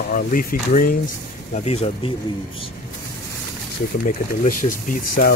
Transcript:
Our leafy greens. Now these are beet leaves. So you can make a delicious beet salad.